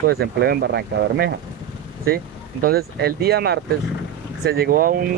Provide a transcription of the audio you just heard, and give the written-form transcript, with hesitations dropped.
Desempleo en Barrancabermeja, ¿sí? Entonces, el día martes se llegó a un